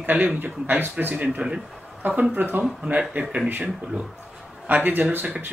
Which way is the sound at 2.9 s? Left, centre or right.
Right.